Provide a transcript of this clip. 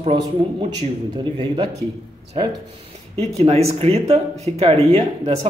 Próximo motivo. Então ele veio daqui, certo? E que na escrita ficaria dessa